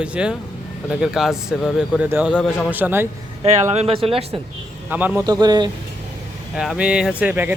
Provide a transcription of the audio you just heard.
হয়েছে, অনেকের কাজ সেভাবে করে দেওয়া যাবে, সমস্যা নাই। এই আলামিন ভাই চলে আসছেন আমার মতো করে। আমি হচ্ছে প্যাকেট।